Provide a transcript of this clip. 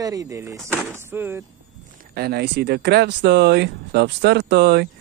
Very delicious food. And I see the crabs toy, lobster toy.